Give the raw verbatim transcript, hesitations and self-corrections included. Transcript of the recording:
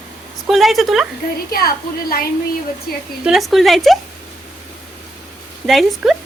School जायचं तुला? घरी क्या, पूरे लाइन में ये बच्ची अकेली. तुला स्कूल जायचे? जायचं स्कूल?